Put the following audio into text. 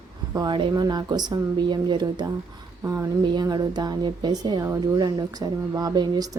వాడేమో నా కోసం బియ్యం జరుగుతా, నేను బియ్యం కడుగుతా అని చెప్పేసి. చూడండి ఒకసారి మా బాబు ఏం చేస్తున్నాడు.